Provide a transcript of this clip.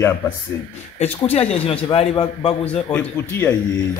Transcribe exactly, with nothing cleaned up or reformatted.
Yampa ssente. Ekikutiya kye kino kye baali baguze? Ekutiya yeeyo.